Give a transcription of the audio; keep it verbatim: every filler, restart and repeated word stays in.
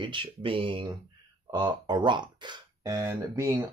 Being uh, a rock, and being